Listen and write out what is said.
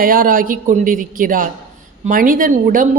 தயாராகிக் கொண்டிருக்கிறார். மனிதன் உடம்பு.